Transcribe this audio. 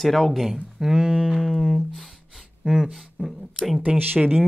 Alguém. Tem cheirinho.